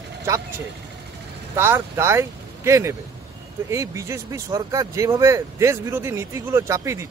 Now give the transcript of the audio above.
চাপছে, তার দায় কে নেবে? তো এই বিজেপি সরকার যেভাবে দেশ বিরোধী নীতিগুলো চাপিয়ে দিচ্ছে।